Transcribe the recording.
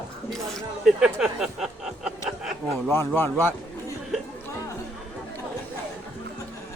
โอ้ ร้อน ร้อน ร้อน